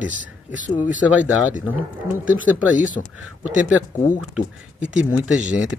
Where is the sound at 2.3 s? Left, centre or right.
Left.